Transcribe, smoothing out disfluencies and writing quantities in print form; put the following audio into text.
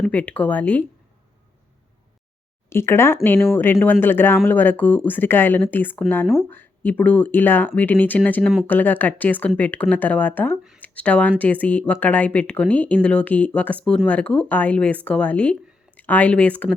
పెట్టుకోవాలి. ఇక్కడ నేను 200 గ్రాముల వరకు ఉసిరికాయలను తీసుకున్నాను. ఇప్పుడు ఇలా వీటిని చిన్న చిన్న ముక్కలుగా కట్ చేసుకొని పెట్టుకున్న తర్వాత స్టవ్ ఆన్ చేసి ఒక కడాయి పెట్టుకొని ఇందులోకి ఒక స్పూన్ వరకు ఆయిల్ వేసుకోవాలి. ఆయిల్ వేసుకున్న